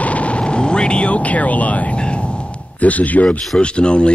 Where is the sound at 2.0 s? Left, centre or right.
Left.